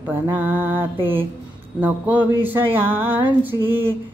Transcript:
ते नको विषयांची.